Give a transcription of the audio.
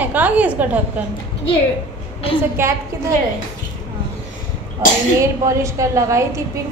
कहाँ गया इसका ढक्कन? ये इसका कैप किधर है? हाँ। और ये नेल पॉलिश कर लगाई थी पिंक।